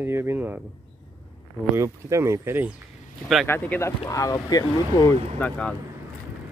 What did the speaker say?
Ali bebendo água. Vou eu aqui também, pera aí. E pra cá tem que dar com água, porque é muito longe da casa.